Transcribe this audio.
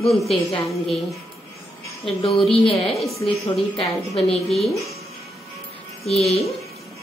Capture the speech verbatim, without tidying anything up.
बुनते जाएंगे। डोरी है इसलिए थोड़ी टाइट बनेगी ये।